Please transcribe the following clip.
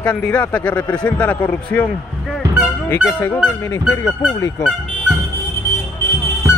Candidata que representa la corrupción y que según el Ministerio Público.